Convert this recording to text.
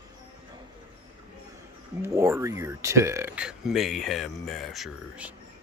Warrior Tech Mayhem Mashers.